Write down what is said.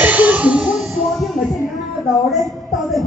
这阮是阮山顶的这尔路咧，到底？